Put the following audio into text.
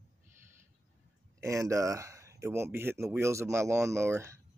And it won't be hitting the wheels of my lawnmower.